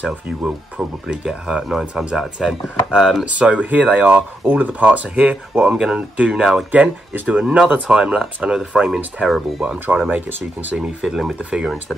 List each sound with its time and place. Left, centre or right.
0.0 s speech: centre
3.3 s speech: centre
9.7 s speech: centre
11.1 s speech: centre